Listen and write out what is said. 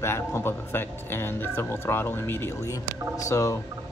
Bad pump up effect and they thermal throttle immediately. So.